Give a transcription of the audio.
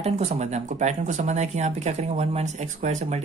Pattern को समझना है हमको, पैटर्न को समझना है कि यहाँ पे क्या करेंगे, 1 minus x square से।